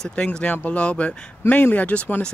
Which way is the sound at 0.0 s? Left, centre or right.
Centre.